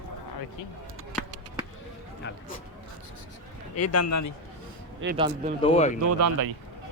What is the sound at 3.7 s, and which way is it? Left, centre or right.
Speech, left.